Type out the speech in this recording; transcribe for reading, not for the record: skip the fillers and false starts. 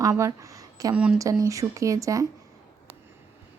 আবার কেমন জানি শুকিয়ে যায়।